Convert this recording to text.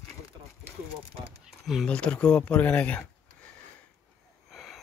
Bultur ko'p olib borgan ekan.